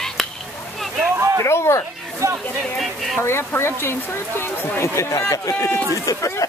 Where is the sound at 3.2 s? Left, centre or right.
Left.